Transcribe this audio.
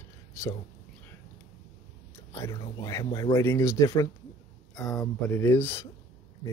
So I don't know why my writing is different, but it is.